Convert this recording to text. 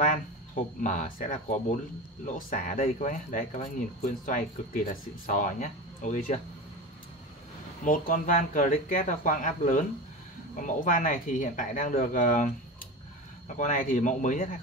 Van hộp mở sẽ là có 4 lỗ xả ở đây các bác nhé. Đấy, các bác nhìn khuyên xoay cực kỳ là xịn sò nhé. Ok chưa? Một con van Cricket khoang áp lớn. Con mẫu van này thì hiện tại đang được con này thì mẫu mới nhất.